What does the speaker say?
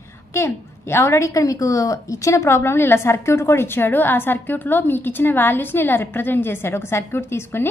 Okay, already ఇక్కడ మీకు ఇచ్చిన ప్రాబ్లంలో ఇలా సర్క్యూట్ కూడా ఇచ్చాడు. ఆ సర్క్యూట్లో మీకు ఇచ్చిన వాల్యూస్ని ఇలా రిప్రజెంట్ చేశాడు. ఒక సర్క్యూట్ తీసుకుని.